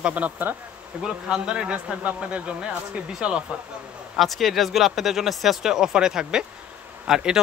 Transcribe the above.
পাবেন আপনারা। এগুলো খানদানের ড্রেস থাকবে আপনাদের জন্য আজকে বিশাল অফার। আজকে এই ড্রেসগুলো আপনাদের জন্য শ্রেষ্ঠ অফারে থাকবে। আর এটা